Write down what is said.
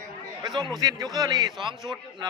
ไปส่งลูกชิ้นอยู่เคอรี่สองชุดนะ